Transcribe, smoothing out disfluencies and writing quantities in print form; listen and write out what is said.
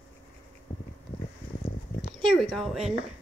There we go, and